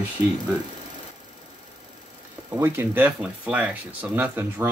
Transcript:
Sheet, but we can definitely flash it, so nothing's wrong.